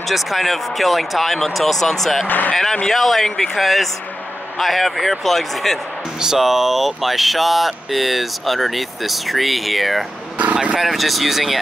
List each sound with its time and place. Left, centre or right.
0.0 s speech: centre
2.2 s speech: left
2.5 s speech: centre
6.1 s speech: centre
10.3 s a sound: right
10.8 s speech: centre